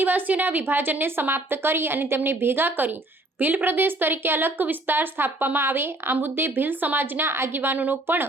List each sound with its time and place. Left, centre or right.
0.0 s a woman's voice: right